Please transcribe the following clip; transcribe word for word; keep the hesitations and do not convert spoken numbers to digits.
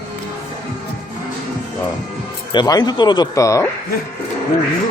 아. 야, 많이도 떨어졌다.